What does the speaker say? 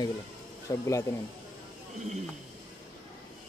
এগুলো সবগুলো হাতে নেন।